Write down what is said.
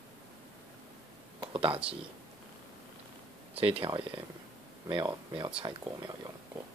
扩大机，这一条也没有拆过，没有用过。